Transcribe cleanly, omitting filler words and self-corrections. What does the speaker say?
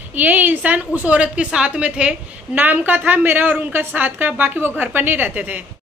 ये इंसान उस औरत के साथ में थे, नाम का था मेरा और उनका साथ का, बाकी वो घर पर नहीं रहते थे।